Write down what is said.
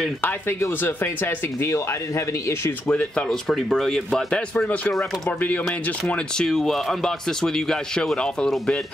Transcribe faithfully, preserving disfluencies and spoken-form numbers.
I think it was a fantastic deal. I didn't have any issues with it. Thought it was pretty brilliant, but that's pretty much going to wrap up our video, man. Just wanted to uh, unbox this with you guys, show it off a little bit.